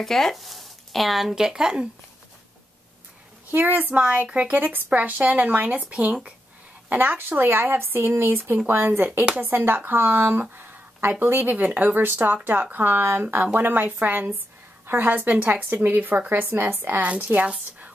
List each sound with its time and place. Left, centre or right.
0.0 s speech: centre
1.3 s speech: centre
3.5 s speech: right
4.3 s speech: right
4.6 s speech: right
11.4 s a woman's voice: right